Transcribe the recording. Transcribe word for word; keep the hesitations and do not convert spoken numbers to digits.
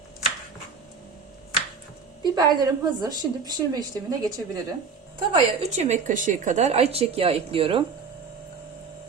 Biberlerim hazır. Şimdi pişirme işlemine geçebilirim. Tavaya üç yemek kaşığı kadar ayçiçek yağı ekliyorum.